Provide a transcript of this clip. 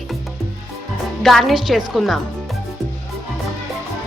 Garnish చేసుకుందాం.